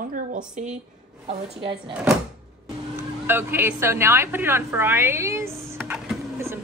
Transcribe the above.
We'll see. I'll let you guys know. Okay, so now I put it on fries because I'm